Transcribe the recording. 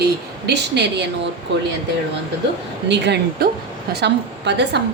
ಡಿಕ್ಷನರಿಯನ್ನು ಓದ್ಕೊಳ್ಳಿ ಅಂತ ಹೇಳುವಂಥದ್ದು ನಿಘಂಟು. ಪದ.